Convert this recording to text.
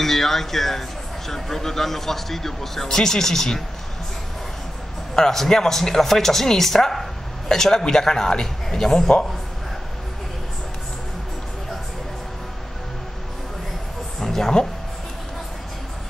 Quindi anche se proprio danno fastidio possiamo... Sì. Allora, se andiamo alla freccia a sinistra c'è la guida canali. Vediamo un po'. Andiamo.